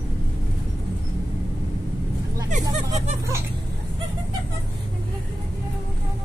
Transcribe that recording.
Ang laki ng mga mukha.